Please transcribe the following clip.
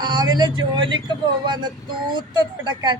രാവിലെ ജോലിക്ക് പോവാന്ന് തൂത്ത് തുടക്കാൻ.